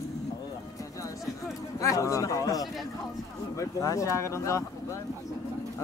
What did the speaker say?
好饿啊！真的好饿。来下一个动作。